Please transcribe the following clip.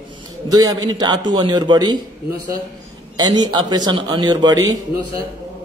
Do you have any tattoo on your body? No, sir. Any operation on your body? No, sir.